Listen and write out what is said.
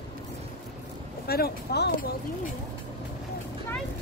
If I don't fall while doing it.